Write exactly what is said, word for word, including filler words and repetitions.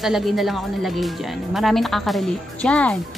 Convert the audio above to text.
Lagay na lang ako ng lagay dyan. Marami nakaka-relate dyan.